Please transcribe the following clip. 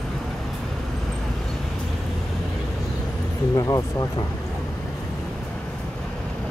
你们还有刷卡。